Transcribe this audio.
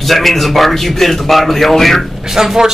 Does that mean there's a barbecue pit at the bottom of the elevator? Unfortunately.